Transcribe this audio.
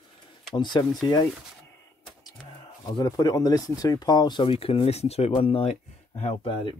On 78. I'm going to put it on the listen to pile so we can listen to it one night and how bad it